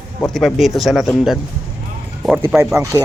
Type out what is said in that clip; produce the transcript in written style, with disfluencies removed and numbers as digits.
45 dito sa Latundan. 45 ang.